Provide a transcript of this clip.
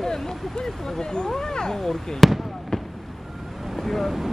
もうここで座って。僕もうおるけん。